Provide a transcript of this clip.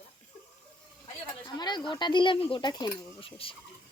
আমার গোটা দিলে আমি গোটা খেয়ে নেবো বসে বসে।